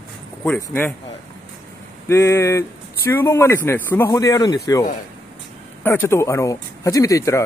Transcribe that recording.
ここですね。で、注文がですね、スマホでやるんですよ。だからちょっと初めて行ったら。